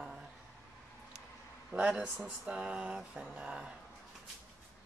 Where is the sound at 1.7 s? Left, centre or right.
Right.